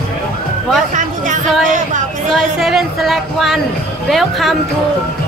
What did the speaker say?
What? Welcome to Down Under บอกไปเลย ซอย 7/1 Welcome to.